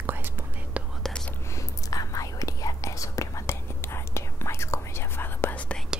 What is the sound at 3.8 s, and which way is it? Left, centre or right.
Whispering, left.